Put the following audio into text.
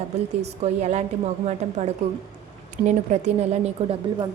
డబ్బులు తీసుకో, ఎలాంటి మొహమాటం పడకు. నేను ప్రతి నెల నీకు డబ్బులు.